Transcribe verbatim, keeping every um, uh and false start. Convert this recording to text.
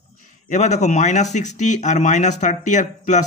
এবার দেখো, minus sixty আর minus thirty আর plus.